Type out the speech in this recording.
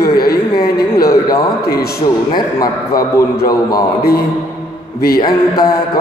Người ấy nghe những lời đó thì sụ nét mặt và buồn rầu bỏ đi, vì anh ta có.